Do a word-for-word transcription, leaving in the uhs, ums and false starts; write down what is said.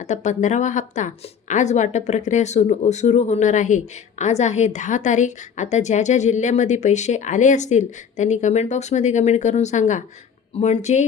आता पंधरावा हप्ता आज वाटप प्रक्रिया सुरू सुरू होणार आहे. आज आहे दहा तारीख. आता ज्या ज्या जिल्ह्यामध्ये पैसे आले असतील त्यांनी कमेंट बॉक्समध्ये कमेंट करून सांगा. म्हणजे.